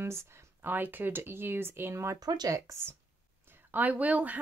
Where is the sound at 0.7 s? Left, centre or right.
Right.